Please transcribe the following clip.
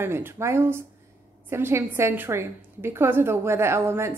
Wales, 17th century. Because of the weather elements.